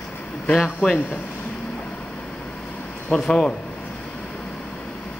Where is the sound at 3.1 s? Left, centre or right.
Left.